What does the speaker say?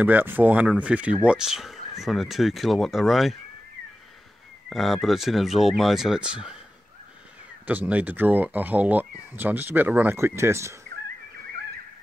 About 450 watts from a 2 kilowatt array, but it's in absorb mode, so it doesn't need to draw a whole lot. So I'm just about to run a quick test.